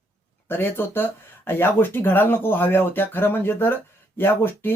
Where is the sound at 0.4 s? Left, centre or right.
Left.